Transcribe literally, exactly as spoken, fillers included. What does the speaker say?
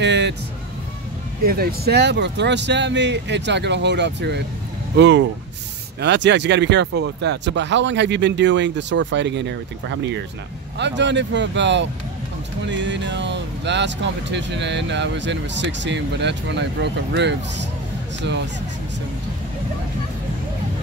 It's if they stab or thrust at me, it's not gonna hold up to it. Ooh. Now that's, yeah, you gotta be careful with that. So, but how long have you been doing the sword fighting and everything? For how many years now? I've done it for about, I'm twenty-eight now. Last competition and I was in was sixteen, but that's when I broke a ribs. So sixteen, seventeen.